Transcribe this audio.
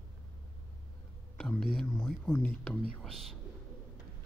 También muy bonito, amigos.